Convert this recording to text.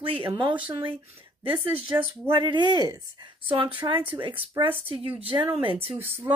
Emotionally. This is just what it is. So I'm trying to express to you gentlemen to slow.